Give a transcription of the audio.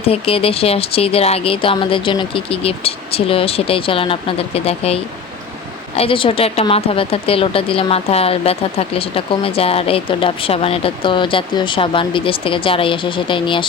থেকে দেশে আসছি ঈদের আগেই, তো আমাদের জন্য কি কি গিফট ছিল সেটাই চলেন আপনাদেরকে দেখাই। এই তো ছোট একটা মাথা ব্যথার তেল, ওটা দিলে মাথা ব্যথা থাকলে সেটা কমে যায়। আর এই তো ডাব সাবান, এটা তো জাতীয় সাবান, বিদেশ থেকে যারাই আসে সেটাই নিয়ে আসে।